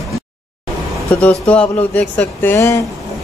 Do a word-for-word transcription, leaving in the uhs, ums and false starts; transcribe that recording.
तो दोस्तों आप लोग देख सकते हैं।